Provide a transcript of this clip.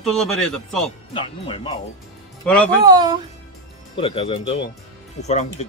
Toda labareda, pessoal. Não, não é mau. Provem. Por acaso é muito bom. O frango de